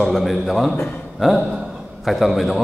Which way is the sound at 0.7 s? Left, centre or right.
Left.